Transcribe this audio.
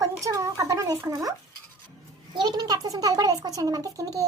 కొంచెం కొబ్బరి నూనె వేసుకున్నాము. ఏ విటమిన్ క్యాప్సూల్స్ ఉంటే అవి కూడా వేసుకోవచ్చండి. మనకి స్కిన్కి.